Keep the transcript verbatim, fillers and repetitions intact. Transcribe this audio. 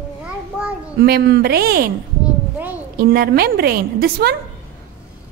Inner body. Membrane. Membrane. Inner membrane. This one?